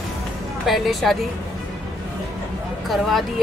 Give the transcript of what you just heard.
पहले शादी करवा दी।